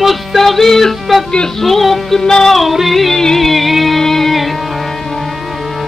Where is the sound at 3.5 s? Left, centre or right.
Centre.